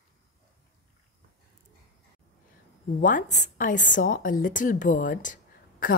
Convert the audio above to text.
Once I saw a little bird.